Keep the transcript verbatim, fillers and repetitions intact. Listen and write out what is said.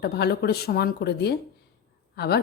ভালো করে সমান করে দিয়ে আবার।